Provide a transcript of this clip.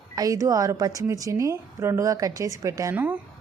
5-6 పచ్చిమిర్చిని రెండుగా కట్ చేసి పెట్టాను.